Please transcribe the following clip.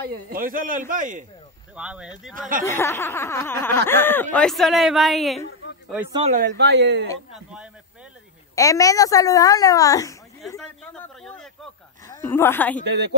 Hoy solo del Valle. Hoy solo del Valle. Hoy solo del Valle. Es menos saludable, va. Bye. ¿Desde